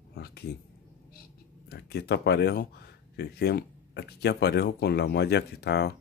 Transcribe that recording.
Aquí está parejo, aquí queda parejo con la malla que está.